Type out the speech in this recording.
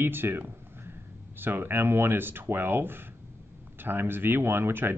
V2. So M1 is 12 times V1, which I